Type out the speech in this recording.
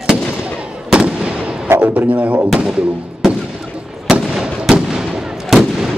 A obrněného automobilu.